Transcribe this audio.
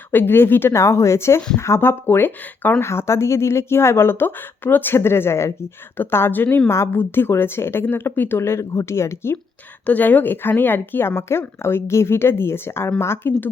ওই গ্রেভিটা নেওয়া হয়েছে হাফ হাফ করে, কারণ হাতা দিয়ে দিলে কি হয় বলো তো, পুরো ছেদরে যায় আর কি। তো তার জন্যই মা বুদ্ধি করেছে, এটা কিন্তু একটা পিতলের ঘটি আর কি। তো যাই হোক, এখানেই আর কি আমাকে ওই গ্রেভিটা দিয়েছে। আর মা কিন্তু